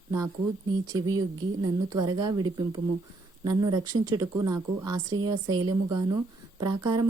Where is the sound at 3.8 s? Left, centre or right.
Right.